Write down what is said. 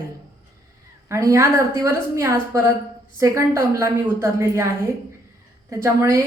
आणि या धर्तीवरच मी आज परत सेकंड टर्मला मी उतरलेली आहे. त्याच्यामुळे.